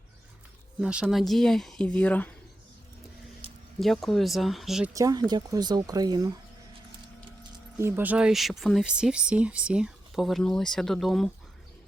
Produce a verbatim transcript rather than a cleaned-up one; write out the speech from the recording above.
Наша надія і віра. Дякую за життя, дякую за Україну. І бажаю, щоб вони всі-всі-всі повернулися додому.